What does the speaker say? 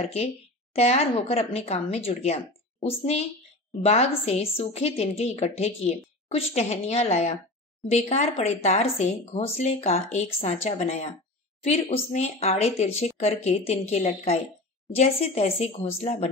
करके तैयार होकर अपने काम में जुट गया। उसने बाग से सूखे तिनके इकट्ठे किए, कुछ टहनियां लाया, बेकार पड़े तार से घोंसले का एक सांचा बनाया, फिर उसमें आड़े तिरछे करके तिनके लटकाए। जैसे तैसे घोंसला बन।